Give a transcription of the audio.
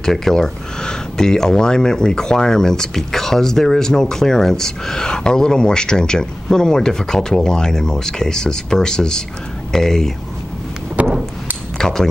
Particular, the alignment requirements, because there is no clearance, are a little more stringent, a little more difficult to align in most cases versus a coupling.